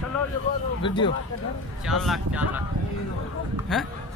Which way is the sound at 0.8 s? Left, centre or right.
Centre.